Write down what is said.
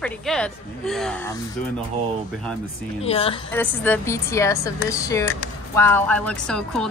Pretty good. Yeah, I'm doing the whole behind the scenes. Yeah. This is the BTS of this shoot. Wow, I look so cool.